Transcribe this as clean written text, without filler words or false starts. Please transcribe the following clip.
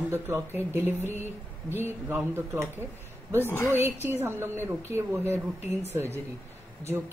The clock है, delivery भी round the clock है। बस जो एक चीज़ हम लोग ने रोकी है वो है रूटीन सर्जरी, जो।